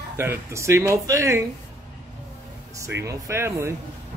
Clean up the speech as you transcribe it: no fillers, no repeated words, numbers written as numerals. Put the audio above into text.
That it's the same old thing, the same old family.